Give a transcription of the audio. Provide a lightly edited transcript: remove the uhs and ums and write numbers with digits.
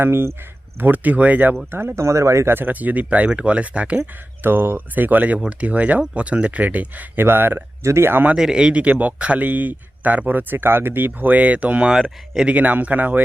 আমি ভর্তি হয়ে যাব, তাহলে তোমাদের বাড়ির কাছাকাছি যদি প্রাইভেট কলেজ থাকে তো সেই কলেজে ভর্তি হয়ে যাও পছন্দের ট্রেডে। এবার যদি আমাদের এই দিকে বকখালি, তারপর হচ্ছে কাকদ্বীপ হয়ে তোমার এদিকে নামখানা হয়ে।